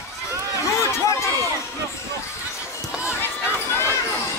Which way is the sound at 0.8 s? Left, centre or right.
Left.